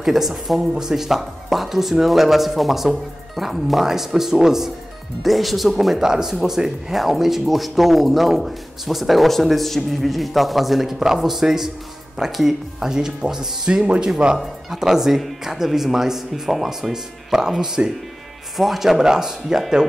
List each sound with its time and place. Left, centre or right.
0.0 s speech: centre